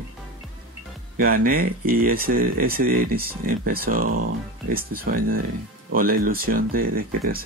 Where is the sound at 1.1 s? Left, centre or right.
Right.